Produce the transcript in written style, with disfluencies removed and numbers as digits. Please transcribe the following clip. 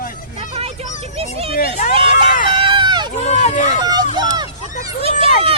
Давай, Тёмчик, бежи, бежи, давай! Молодець. Что такое?